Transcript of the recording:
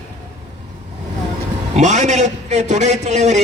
மாநில துணைத் தலைவர்.